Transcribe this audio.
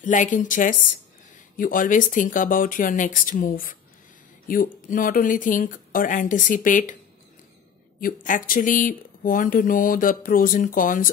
Like in chess, you always think about your next move. You not only think or anticipate, you actually want to know the pros and cons.